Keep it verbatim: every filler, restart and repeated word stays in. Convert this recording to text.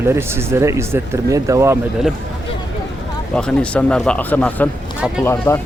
Sizlere izlettirmeye devam edelim. Bakın insanlar da akın akın kapılardan.